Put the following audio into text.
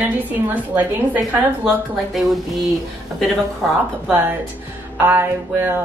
Synergy Seamless leggings. They kind of look like they would be a bit of a crop, but I will